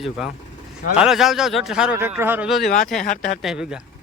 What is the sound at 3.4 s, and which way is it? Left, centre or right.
Speech, centre.